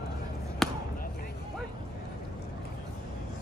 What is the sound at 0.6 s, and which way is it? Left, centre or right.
Basketball bounce, centre.